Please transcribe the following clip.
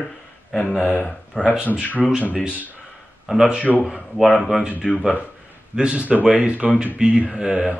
And perhaps some screws in these. I'm not sure what I'm going to do, but this is the way it's going to be.